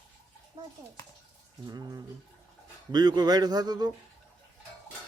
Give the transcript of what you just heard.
બધું. બીજું કોઈ વાયડો થતો હતો?